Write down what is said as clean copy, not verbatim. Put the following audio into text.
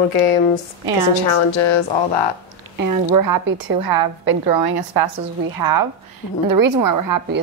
Games, get some challenges, all that. And we're happy to have been growing as fast as we have. And the reason why we're happy